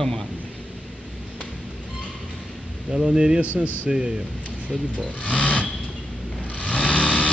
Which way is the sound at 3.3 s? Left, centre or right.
Right.